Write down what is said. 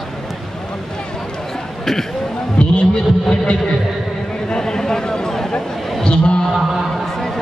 दोनों ही धाकड़ टीम जहां।